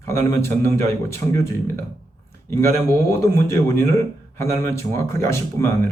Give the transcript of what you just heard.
하나님은 전능자이고 창조주입니다. 인간의 모든 문제의 원인을 하나님은 정확하게 아실 뿐만 아니라